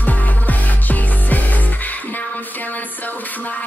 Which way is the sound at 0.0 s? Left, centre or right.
Left.